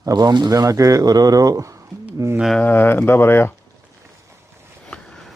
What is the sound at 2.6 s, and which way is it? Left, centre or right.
Speech, left.